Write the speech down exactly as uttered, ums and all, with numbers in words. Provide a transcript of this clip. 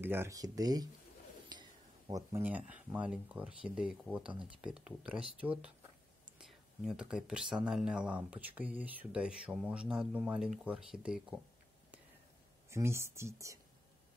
Для орхидей. Вот мне маленькую орхидейку, вот она теперь тут растет. У нее такая персональная лампочка есть. Сюда еще можно одну маленькую орхидейку вместить.